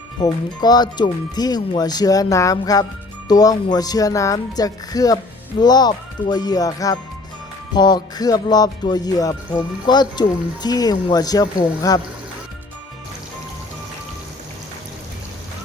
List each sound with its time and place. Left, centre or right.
0.2 s music: centre